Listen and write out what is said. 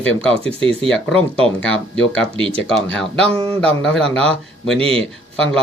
FM 94 สี่แยกโรงต้มครับ อยู่กับดีเจก้องฮาวดองดองเนาะพี่น้องเนาะ มื้อนี้ฟัง